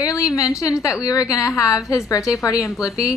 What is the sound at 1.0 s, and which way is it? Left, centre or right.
A woman's voice, left.